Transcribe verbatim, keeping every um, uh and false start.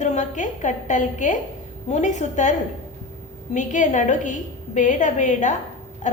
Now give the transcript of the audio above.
ದ್ರುಮಕೆ ಕಟ್ಟಲ್ಕೆ ಮುನಿಸುತರ್ ಮಿಗೆ ನಡುಗಿ ಬೇಡ ಬೇಡ.